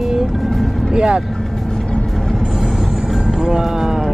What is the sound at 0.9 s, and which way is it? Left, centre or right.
Speech, right.